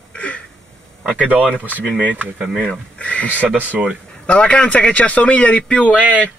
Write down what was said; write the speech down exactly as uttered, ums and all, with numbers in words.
Anche donne possibilmente, perché almeno non si sta da soli. La vacanza che ci assomiglia di più è...